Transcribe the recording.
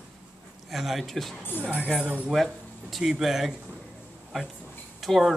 And I had a wet tea bag. I tore it